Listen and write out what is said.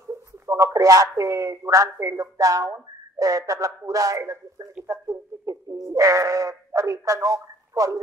Si sono create durante il lockdown per la cura e la gestione dei pazienti che si recano fuori.